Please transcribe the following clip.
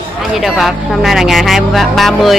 A Di Đà Phật, hôm nay là ngày 30.